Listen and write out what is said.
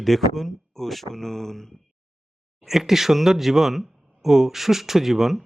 দেখুন ও শুনুন। একটি সুন্দর জীবন ও সুষ্ঠু জীবন।